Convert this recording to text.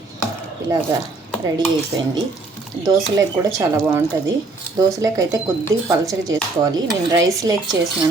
ఇలాగా రెడీ అయిపోయింది. దోశలకు కూడా చాలా బాగుంటుంది. దోశలకైతే కొద్దిగా పలచగా చేసుకోవాలి. నేను రైస్ లేక చేసినాను.